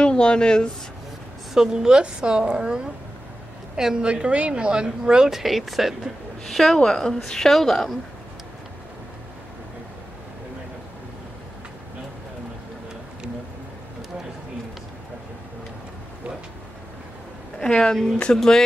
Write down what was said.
One is Slisarm, and the green one rotates it. Show them. And